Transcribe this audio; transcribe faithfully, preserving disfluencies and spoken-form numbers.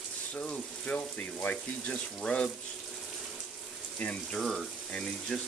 So filthy, like he just rubs in dirt and he just